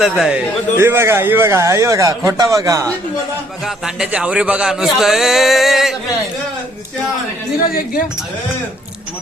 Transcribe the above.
आहे. हे बघा, हे बघा, हे बघा, खोटा बघा. बघा, तांड्याचे हावरे बघा नुसतं. नीरज, एक घे.